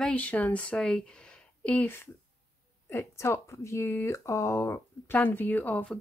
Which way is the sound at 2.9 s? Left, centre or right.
Left.